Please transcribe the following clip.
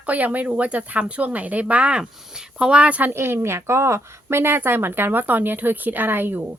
ก็ยังไม่รู้ว่าจะทำช่วงไหนได้บ้าง เพราะว่าฉันเองเนี่ยก็ไม่แน่ใจเหมือนกันว่าตอนนี้เธอคิดอะไรอยู่